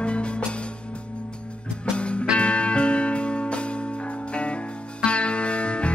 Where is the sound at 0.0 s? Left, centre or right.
Left.